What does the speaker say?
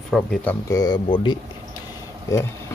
Probe hitam ke body ya.